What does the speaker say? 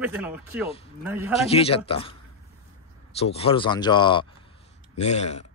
ての木を投げ払い切れちゃった。そうか、ハルさんじゃあねえ。